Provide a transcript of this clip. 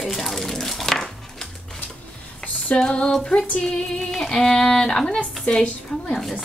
Is our unicorn. So pretty. And I'm gonna say she's probably on this